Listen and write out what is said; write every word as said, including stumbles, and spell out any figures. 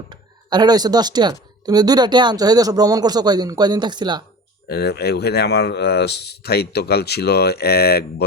আর এটা হচ্ছে দশ টিয়ার। তুমি দুইটা টিয়া আনছো, সেই দেশে ভ্রমণ করছো কয়দিন কয়দিন থাকছিলা? এ- ওখানে আমার আহ, স্থায়িত্বকাল ছিল এক।